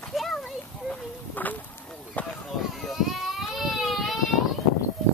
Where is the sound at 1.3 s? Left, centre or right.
Left.